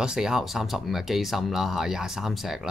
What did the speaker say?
4R35嘅機芯啦嚇，23石啦。